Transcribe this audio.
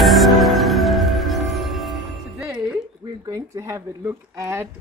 Today we're going to have a look at